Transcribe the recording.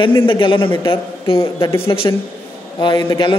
10 in the galvanometer to the deflection in the galvanometer.